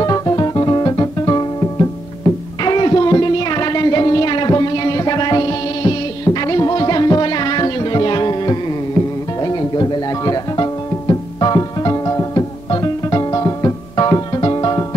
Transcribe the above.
Ali sumun duniya la dante duniya la fo muñani sabari. Ali fu sembola ngin duniya. Wanyan jolbe lakira.